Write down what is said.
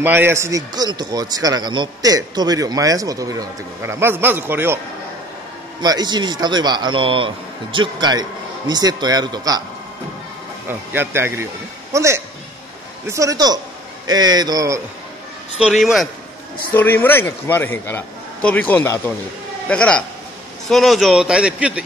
前足にグンとこう力が乗って飛べるよう、前足も飛べるようになってくるから、まずこれを、まあ、1日例えば、10回2セットやるとか、やってあげるようにね。ほんで、それと、ストリームラインが組まれへんから、飛び込んだ後に。だから、その状態でピュッと。